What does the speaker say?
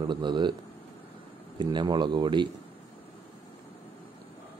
ഇടുന്നത്. പിന്നെ മുളക് പൊടി.